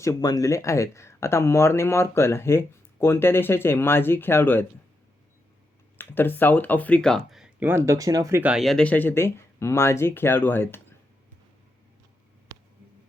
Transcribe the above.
बनलेले आहेत. आता मॉर्ने मॉर्कल हे कोणत्या देशाचे माजी खेळाडू आहेत? तर साऊथ आफ्रिका किंवा दक्षिण आफ्रिका या देशाचे ते माजी खेळाडू आहेत.